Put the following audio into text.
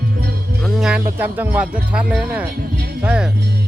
มันงานประจำจังหวัดชัดๆเลยเนี่ยใช่